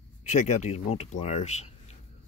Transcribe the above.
Check out these multipliers.